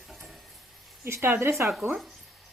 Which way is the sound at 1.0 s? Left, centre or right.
Right.